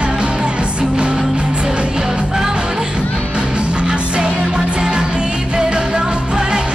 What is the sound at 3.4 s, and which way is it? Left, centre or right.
Music, right.